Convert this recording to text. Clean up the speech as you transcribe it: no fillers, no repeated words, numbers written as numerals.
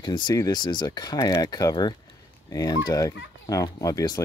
You can see this is a kayak cover, and well, obviously.